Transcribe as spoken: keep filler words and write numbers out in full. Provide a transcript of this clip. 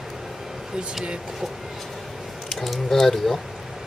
こいつでここ。考えるよ。